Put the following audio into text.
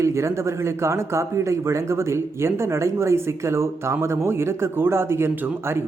இறந்தவர்களுக்கான காப்பீடை வழங்குவதில் எந்த நடைமுறை சிக்கலோ தாமதமோ இருக்கக்கூடாது என்றும் அறிவுறுத்தினார்.